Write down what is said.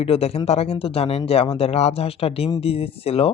Video দেখেন তারা কিন্তু জানেন যে আমাদের রাজহাঁসটা ডিম দিয়েছিল।